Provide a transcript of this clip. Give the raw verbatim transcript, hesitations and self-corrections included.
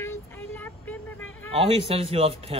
I love Pimp My All he says is he loves Pimp.